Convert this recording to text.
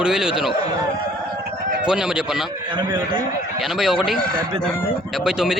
3000 అవుతున్నావు. Phone number చెప్పన్నా. 81. 81. 79. 79.